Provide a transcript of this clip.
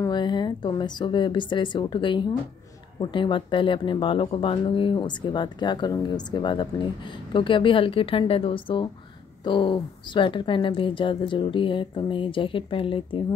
हुए हैं तो मैं सुबह बिस्तर से उठ गई हूँ। उठने के बाद पहले अपने बालों को बांधूंगी, उसके बाद क्या करूँगी, उसके बाद अपने, क्योंकि अभी हल्की ठंड है दोस्तों तो स्वेटर पहनना भी ज़्यादा ज़रूरी है, तो मैं ये जैकेट पहन लेती हूँ।